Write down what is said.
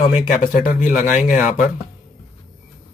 हम एक कैपेसिटर भी लगाएंगे यहाँ पर।